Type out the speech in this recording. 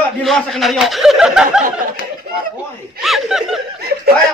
Di luar skenario.